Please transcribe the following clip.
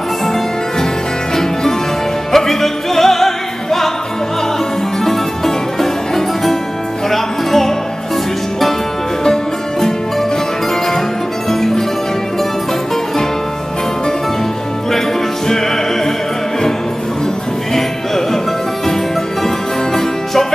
A vida tem quatro lados para a morte se esconder. Por entre gente vida.